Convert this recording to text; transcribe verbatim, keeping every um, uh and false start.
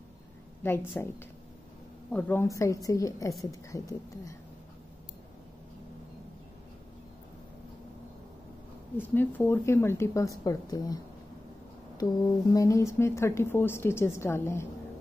Right side, और wrong side से ये ऐसे दिखाई देता है। इसमें फोर के मल्टीपल्स पड़ते हैं, तो मैंने इसमें thirty four stitches डाले हैं।